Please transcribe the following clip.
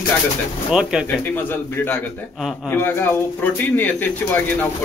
ಆಗುತ್ತೆ. Okay okay ಗಟ್ಟಿ muscle build ಆಗುತ್ತೆ. ಇವಾಗ ಅವು ಪ್ರೋಟೀನ್ ಯಥೇಚ್ಛವಾಗಿ ನಾವು.